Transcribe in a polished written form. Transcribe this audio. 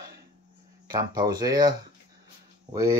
Campos here. We